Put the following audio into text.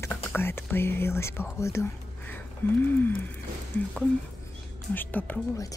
Какая-то появилась, походу. Ну-ка, может попробовать?